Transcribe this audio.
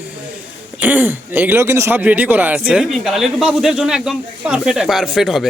এগুলো কিন্তু সব রেডি করা আছে। পিঙ্ক কালার, এগুলো বাবুদের জন্য একদম পারফেক্ট। পারফেক্ট হবে।